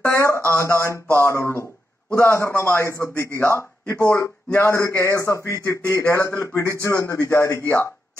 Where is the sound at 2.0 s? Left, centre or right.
Left.